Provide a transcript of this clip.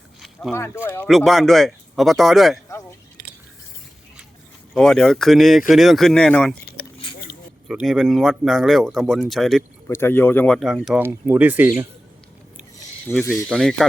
ลูกบ้านด้วยอบตด้วย เพราะว่าเดี๋ยวคืนนี้ต้องขึ้นแน่นอน จุดนี้เป็นวัดนางเลี้ยวตำบลชัยฤทธิ์อำเภอไชโยจังหวัดอ่างทองหมู่ที่4นะ หมู่ที่4ตอนนี้กั้น